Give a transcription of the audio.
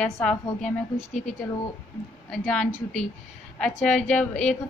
साफ़ हो गया। मैं खुश थी कि चलो जान छुटी। अच्छा, जब एक।